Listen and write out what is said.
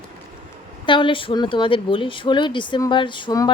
তাহলে শোনো, তোমাদের বলি, 16ই ডিসেম্বর সোমবার।